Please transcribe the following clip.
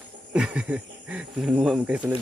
Nanguha mo kay sulod.